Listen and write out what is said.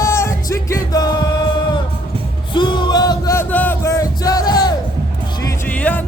지킨다. 수원과 덕을 잘해 쉬지.